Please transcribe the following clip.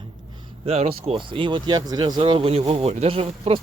Да, розкос. І от як зроблені в оволі. Даже от просто.